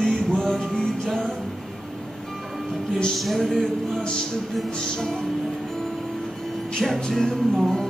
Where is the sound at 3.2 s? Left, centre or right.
Centre.